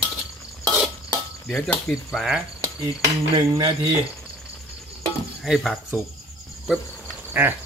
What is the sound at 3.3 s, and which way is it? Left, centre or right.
Cutlery, right.